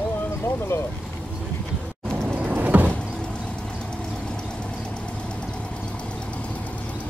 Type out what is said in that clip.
Marmelade.